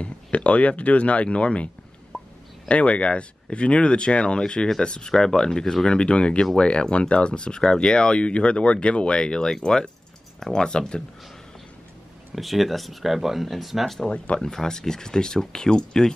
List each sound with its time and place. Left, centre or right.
0.0 s speech: left
2.1 s a sound: centre
2.7 s speech: left
5.9 s speech: left
12.4 s speech: centre
14.0 s speech: left
14.4 s speech: left